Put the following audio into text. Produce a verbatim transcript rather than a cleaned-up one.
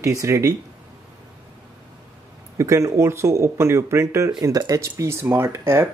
It is ready. You can also open your printer in the H P Smart app.